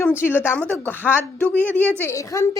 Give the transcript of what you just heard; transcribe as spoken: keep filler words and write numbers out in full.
ছিল, তার মধ্যে হাত ডুবিয়ে দিয়েছে এখান।